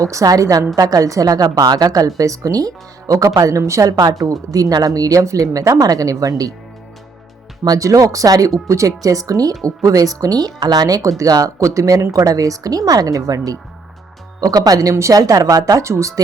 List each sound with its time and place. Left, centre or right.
0.0 s a woman's voice: right
7.6 s a woman's voice: right
9.0 s a woman's voice: right
15.1 s a woman's voice: right
15.8 s a woman's voice: right